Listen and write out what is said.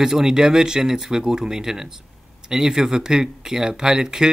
If it's only damage, then it will go to maintenance. And if you have a pilot kill.